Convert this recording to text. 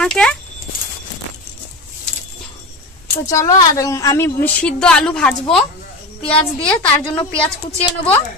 আমাকে। তো চলো, আর আমি সিদ্ধ আলু ভাজবো পেঁয়াজ দিয়ে, তার জন্য পেঁয়াজ কুচিয়ে নেবো।